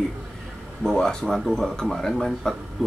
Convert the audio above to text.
bawah asuhan Tuchel kemarin main 4-2.